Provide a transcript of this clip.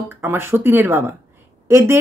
আমার সতীনের বাবা, এদের।